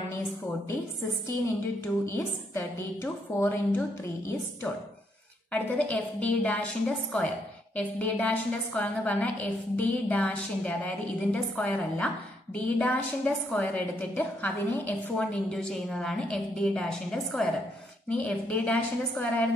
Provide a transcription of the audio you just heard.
Is 40, 16 into 2 is 32, 4 into 3 is 12. അടുത്തത് F D ഡാഷിന്റെ square. F D ഡാഷിന്റെ square എന്ന് പറഞ്ഞാൽ F D ഡാഷിന്റെ, അതായത് ഇതിന്റെ സ്ക്വയർ അല്ല, ഡി ഡാഷിന്റെ സ്ക്വയർ എടുത്തിട്ട് അതിനെ എഫ് കൊണ്ട് ഇൻറ്റു ചെയ്യുന്നതാണ് എഫ് ഡി ഡാഷിന്റെ സ്ക്വയർ. ഇനി എഫ് ഡി ഡാഷിന്റെ സ്ക്വയർ ആയിരുന്നു.